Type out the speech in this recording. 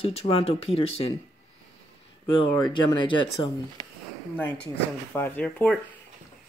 To Toronto Pearson or Gemini Jets 1975 airport.